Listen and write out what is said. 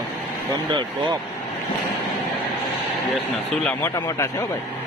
કમડળ ટોપ. ગેસના સુલા મોટા મોટા છે હો ભાઈ.